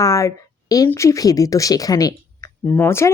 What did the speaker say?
আর entry fee দিত সেখানে। মজার।